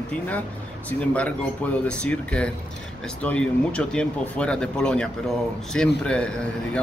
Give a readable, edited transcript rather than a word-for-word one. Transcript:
Argentina. Sin embargo, puedo decir que estoy mucho tiempo fuera de Polonia, pero siempre, digamos,